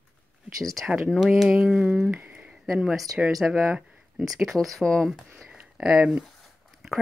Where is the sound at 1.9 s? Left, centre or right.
Right.